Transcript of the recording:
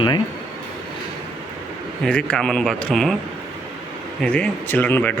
ఉన్నాయి. ఇది common bathroom. ఇది చిల్డ్రన్ బెడ్రూమ్.